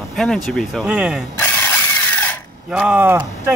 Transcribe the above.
팬은 집에 있어. 네. 야,